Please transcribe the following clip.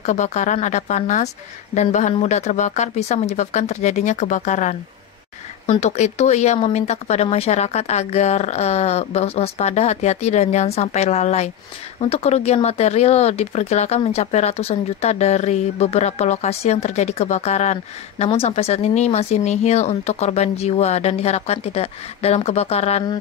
Kebakaran ada panas dan bahan mudah terbakar bisa menyebabkan terjadinya kebakaran. Untuk itu ia meminta kepada masyarakat agar waspada, hati-hati dan jangan sampai lalai. Untuk kerugian material diperkirakan mencapai ratusan juta dari beberapa lokasi yang terjadi kebakaran. Namun sampai saat ini masih nihil untuk korban jiwa dan diharapkan tidak dalam kebakaran.